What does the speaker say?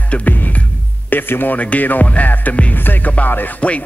To be. If you wanna get on after me, think about it. Wait.